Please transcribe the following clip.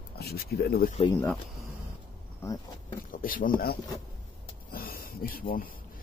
I should just give it another clean that. Right, got this one now. This one.